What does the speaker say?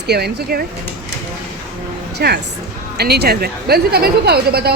કહેવાય ને, શું કહેવાય? છાશ. અને છાશ. બંસી, તમે શું ખાઓ છો, બતાવો.